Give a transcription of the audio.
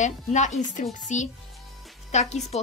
Na instrukcji w taki sposób.